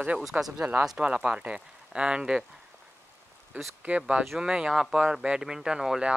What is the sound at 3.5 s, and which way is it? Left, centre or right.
Speech, right.